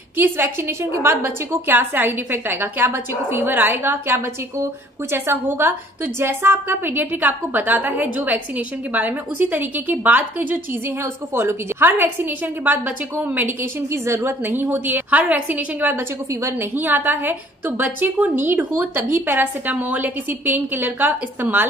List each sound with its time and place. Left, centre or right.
0.2 s a woman's voice: right
11.0 s a woman's voice: right
19.4 s a woman's voice: right